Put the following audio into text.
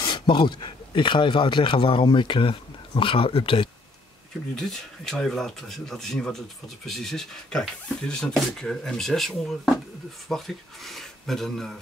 Maar goed, ik ga even uitleggen waarom ik hem ga updaten. Ik heb nu dit. Ik zal even laten zien wat het precies is. Kijk, dit is natuurlijk M6, verwacht ik. Met een